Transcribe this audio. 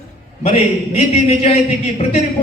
మరి నీతి నిజాయితీకి ప్రతిరూపం.